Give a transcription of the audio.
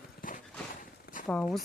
Пауза.